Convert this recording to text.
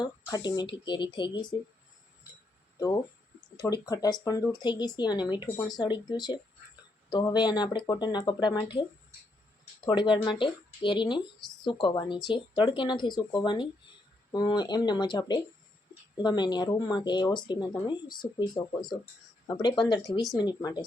ખાટી મીઠી કેરી થઈ ગઈ છે. તો થોડીક ખટાશ પણ દૂર થઈ ગઈ છે અને મીઠું પણ સડી ગયું છે. તો હવે આને આપણે કોટનના કપડા માટે થોડી વાર માટે કેરીને સૂકવવાની છે. તડકે નથી સૂકવવાની, એમને જ આપણે ગમે ત્યાં રૂમમાં કે ઓસરીમાં તમે સૂકવી શકો છો. આપણે 15થી 20 મિનિટ માટે.